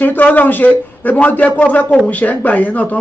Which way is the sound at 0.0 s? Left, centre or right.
Left.